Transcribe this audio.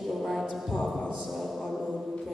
The right path and serve our Lord, we pray.